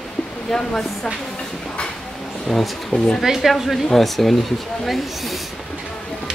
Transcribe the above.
Regarde-moi ça. Ouais, c'est trop beau. C'est pas hyper joli? Ouais, c'est magnifique. Magnifique.